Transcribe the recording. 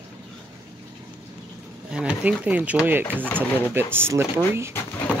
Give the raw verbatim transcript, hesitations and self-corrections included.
And I think they enjoy it 'cause it's a little bit slippery.